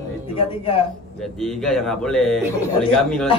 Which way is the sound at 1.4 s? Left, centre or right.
Centre.